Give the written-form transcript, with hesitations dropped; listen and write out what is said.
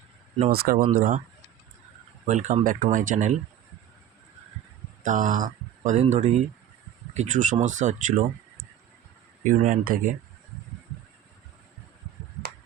নমস্কার বন্ধুরা, welcome back to my channel. তা কদিন ধরেই কিছু সমস্যা হচ্ছিলো ইউনিয়ন থেকে।